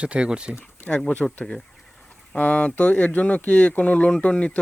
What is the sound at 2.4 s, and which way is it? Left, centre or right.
Speech, left.